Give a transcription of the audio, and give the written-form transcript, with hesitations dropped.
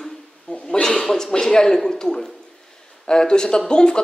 материальной культуры. То есть это дом, в